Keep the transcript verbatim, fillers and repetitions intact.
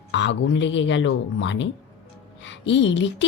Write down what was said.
আগুন লেগে গেল মানে? এই ইলেকট্রিক।